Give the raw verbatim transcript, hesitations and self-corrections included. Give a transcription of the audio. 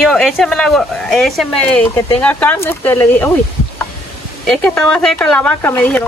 Yo, écheme, la, écheme que tenga carne, este, le dije, uy, es que estaba seca la vaca, me dijeron.